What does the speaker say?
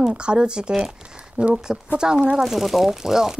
가려지게 이렇게 포장을 해가지고 넣었고요.